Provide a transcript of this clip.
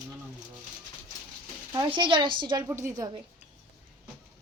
আমার সেই জল আসছে, জল পটে দিতে হবে।